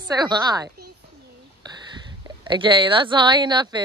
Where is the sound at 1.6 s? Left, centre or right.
Centre.